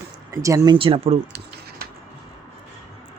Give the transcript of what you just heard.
జన్మించినప్పుడు.